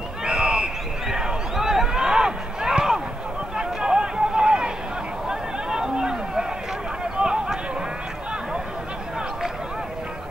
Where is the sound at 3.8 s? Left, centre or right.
Centre.